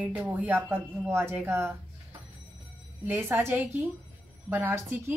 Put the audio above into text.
वही आपका वो आ जाएगा, लेस आ जाएगी बनारसी की।